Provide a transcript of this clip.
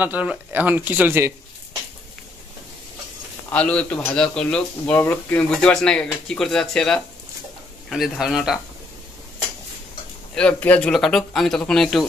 এখন কি চলছে? আলু একটু ভাজা করলো বড় বড়, বুঝতে পারছি না কি করতে যাচ্ছে এরা। আমাদের ধারণাটা, এরা পেঁয়াজগুলো কাটুক, আমি ততক্ষণে একটু।